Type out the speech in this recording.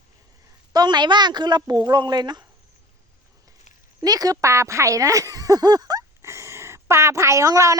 ตรงไหนว่างคือเราปลูกลงเลยเนาะ นี่คือป่าไผ่นะ ป่าไผ่ของเรา